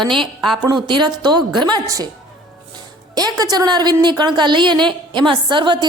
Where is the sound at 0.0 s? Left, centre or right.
Centre.